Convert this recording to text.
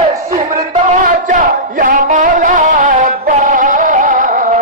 Shimmer तमाचा या मौला।